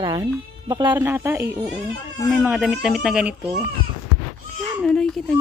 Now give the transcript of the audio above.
Baclaran ata eh, oo. May mga damit-damit na ganito. Yan, nakikita.